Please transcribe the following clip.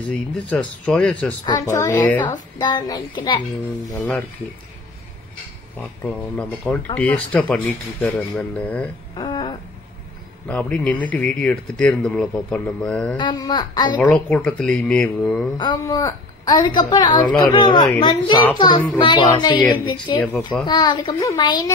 இந்த sauce, soya sauce பாப்பா. Soya sauce தான் நினைக்கிறேன். நல்லா இருக்கு, பார்க்கலாம். நம்ம கவுண்ட் டேஸ்டா பண்ணிட்டு இருக்காரு அந்த அண்ணன். நான் அப்படியே நின்னுட்டு வீடியோ எடுத்துட்டே இருந்தோம்ல பாப்பா நம்ம. ஆமா, அவ்வளோ கூட்டத்துலயுமே. ஆமா, அதுக்கப்புறம் நல்லா எனக்கு சாப்பிடணும்னு ரொம்ப ஆசையா இருந்துச்சு. ஏன் பாப்பா? அதுக்கப்புறம்.